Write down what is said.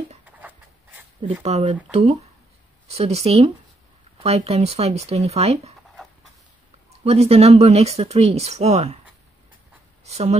To the power of 2. So the same, 5 times 5 is 25. What is the number next to 3 is 4. So